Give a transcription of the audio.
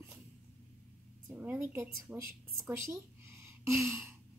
It's a really good squishy.